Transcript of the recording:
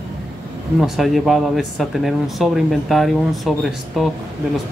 Nos ha llevado a veces a tener un sobreinventario, un sobrestock de los